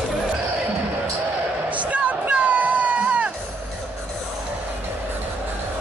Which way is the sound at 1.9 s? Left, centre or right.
Right.